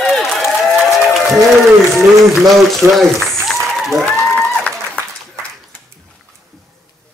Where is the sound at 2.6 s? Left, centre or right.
Centre.